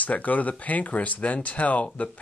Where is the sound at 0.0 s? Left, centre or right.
Left.